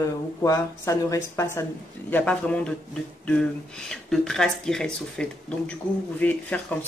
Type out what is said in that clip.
ou quoi, ça ne reste pas, il n'y a pas vraiment de traces qui restent au fait. Donc du coup, vous pouvez faire comme ça.